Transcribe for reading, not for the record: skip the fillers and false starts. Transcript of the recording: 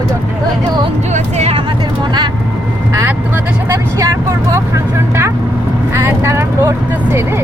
তো ওই যে অঞ্জু আছে, আমাদের মোনা। আর তোমাদের সাথে আমি শেয়ার করব ফাংশনটা। আর তারা লোডটা রে।